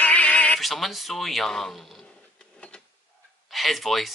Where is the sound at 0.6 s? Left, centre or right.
Centre.